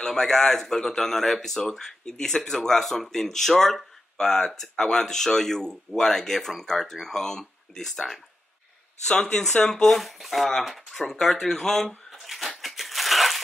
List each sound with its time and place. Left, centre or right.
0.0 s speech: centre
9.1 s speech: centre
9.9 s speech: centre
12.1 s a sound: centre